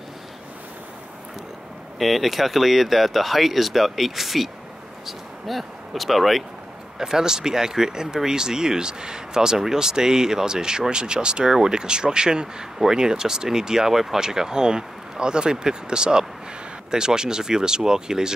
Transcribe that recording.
And it calculated that the height is about 8 feet. So, yeah, looks about right. I found this to be accurate and very easy to use. If I was in real estate, if I was an insurance adjuster or did construction, or any DIY project at home, I'll definitely pick this up. Thanks for watching this review of the Suaoki laser